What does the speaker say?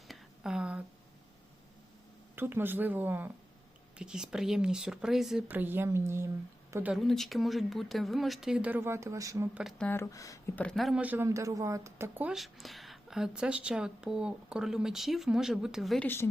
Тут, можливо, якісь приємні сюрпризи, приємні подаруночки можуть бути. Ви можете їх дарувати вашому партнеру, і партнер може вам дарувати. Також це ще от по королю мечів може бути вирішення.